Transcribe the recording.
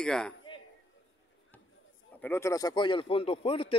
La pelota la sacó ahí al fondo fuerte.